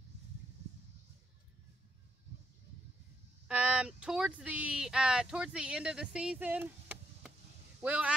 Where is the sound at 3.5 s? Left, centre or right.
Centre.